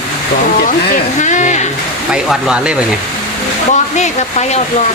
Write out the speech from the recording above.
275 แม่นไปออดหลอดเลยไปเนี่ย บอกเลขแล้วไปออดหลอด